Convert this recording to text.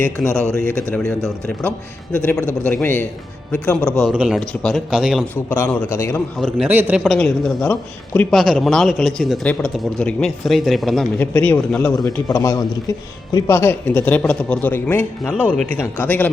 இயக்குனர் அவர் இயக்கத்தில் வெளிவந்த ஒரு திரைப்படம். இந்த திரைப்படத்தை பொறுத்த வரைக்குமே விக்ரம் பிரபு அவர்கள் நடிச்சிருப்பார். கதைகளம் சூப்பரான ஒரு கதைகளம். அவருக்கு நிறைய திரைப்படங்கள் இருந்திருந்தாலும் குறிப்பாக ரொம்ப நாள் கழித்து இந்த திரைப்படத்தை பொறுத்த வரைக்குமே சிறை திரைப்படம் தான் மிகப்பெரிய ஒரு நல்ல ஒரு வெற்றி படமாக வந்திருக்கு. குறிப்பாக இந்த திரைப்படத்தை பொறுத்த வரைக்குமே நல்ல ஒரு வெற்றி தான். கதைகளம்.